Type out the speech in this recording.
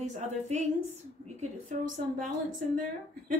These other things, you could throw some balance in there.